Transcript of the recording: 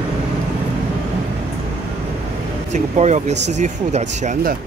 这个包要给司机付点钱的。